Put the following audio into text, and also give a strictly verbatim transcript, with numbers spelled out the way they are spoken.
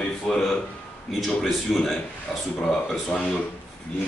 Fără nicio presiune asupra persoanelor, fiind.